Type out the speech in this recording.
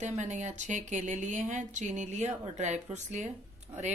मैंने यहाँ 6 केले लिए हैं, चीनी लिया और ड्राई फ्रूट्स लिए और।